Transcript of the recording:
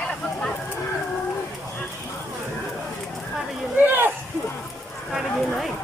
ไปยืนเลย ไปยืนเลย